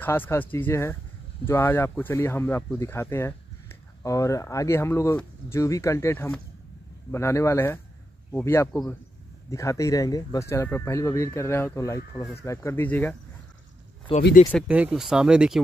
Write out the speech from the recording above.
खास खास चीज़ें हैं जो आज आपको, चलिए हम आपको दिखाते हैं। और आगे हम लोग जो भी कंटेंट हम बनाने वाले हैं वो भी आपको दिखाते ही रहेंगे। बस चैनल पर पहली बार विजिट कर रहे हो तो like follow subscribe कर दीजिएगा। तो अभी देख सकते हैं कि सामने देखिए।